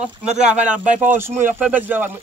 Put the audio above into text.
Nan travay la, bay pawòl sou mwen, y ap fè m pèdi travay mwen.